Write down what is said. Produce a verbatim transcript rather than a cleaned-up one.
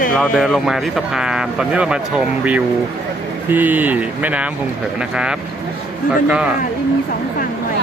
เราเดินลงมาที่สะพาน ตอนนี้เรามาชมวิว ที่แม่น้ำฮงเหอนะครับ แล้วก็ ริมสองฝั่งหน่อย.